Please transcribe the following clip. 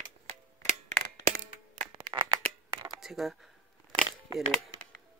제가 얘를.